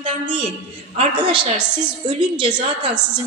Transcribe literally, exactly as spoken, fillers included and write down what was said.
Değil. Arkadaşlar siz ölünce zaten sizin